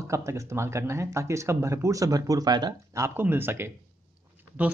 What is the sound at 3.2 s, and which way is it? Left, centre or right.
Speech, right.